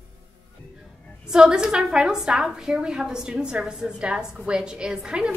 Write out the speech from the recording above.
So this is our final stop. Here we have the Student Services desk, which is kind of